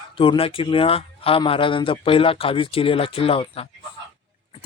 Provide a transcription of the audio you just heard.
तोरणा किल्ला हा महाराजांचा पहिला काबीज केलेला किल्ला होता.